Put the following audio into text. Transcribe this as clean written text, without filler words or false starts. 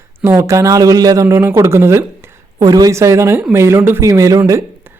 നോക്കാൻ ആളുകളില്ലാത്തതുകൊണ്ടാണ് കൊടുക്കുന്നത്. 1 വയസ്സായതാണ്. മെയിലുണ്ട് ഫീമെയിലും ഉണ്ട്.